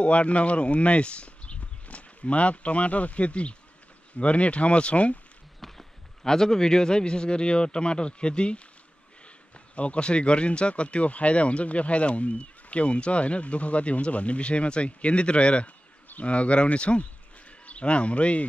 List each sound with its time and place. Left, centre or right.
0.0 s speech: left
5.6 s a man's voice: centre
9.8 s speech: left